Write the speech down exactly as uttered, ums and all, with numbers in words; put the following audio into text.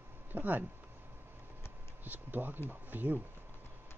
God. Just blocking my view.